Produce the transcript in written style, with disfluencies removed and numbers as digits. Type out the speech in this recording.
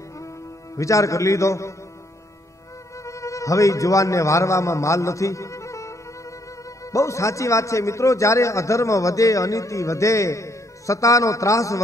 વિચાર કરી લીધો, હવે જુવાનને વારવામાં માલ નથી. બહુ સાચી વાત છે મિત્રો, જ્યારે અધર્મ વધે, અનીતિ વધે, સત્તાનો ત્રાસ.